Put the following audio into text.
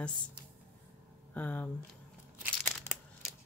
This.